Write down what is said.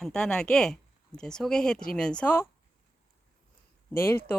간단하게 이제 소개해 드리면서 내일 또.